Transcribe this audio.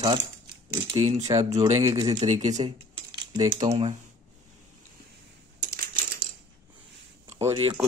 साथ। तीन शायद जोड़ेंगे किसी तरीके से, देखता हूँ मैं। और ये कुछ।